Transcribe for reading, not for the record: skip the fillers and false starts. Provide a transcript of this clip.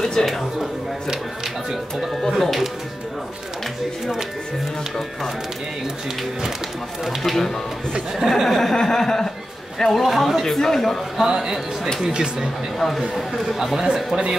れ強いな。あ、違う、ここと。宇宙。いや、俺はハンド強いよ。あ、え、失礼。緊急ですね。あ、ごめんなさい。これで。